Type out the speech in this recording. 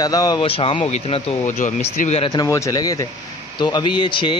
ज़्यादा वो शाम हो गई थी ना, तो जो मिस्त्री वगैरह थे ना वो चले गए थे। तो अभी ये 6।